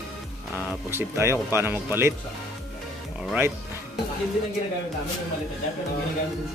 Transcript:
Proceed tayo kung paano magpalit. Alright. Yun din ang ginagamit namin, yung maliit na dyan, pero ginagamit.